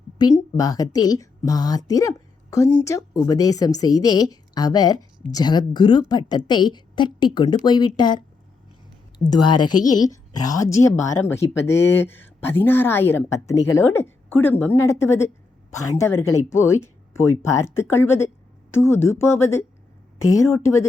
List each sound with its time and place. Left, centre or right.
0.2 s speech: centre
9.6 s a woman's voice: left
9.9 s a woman's voice: centre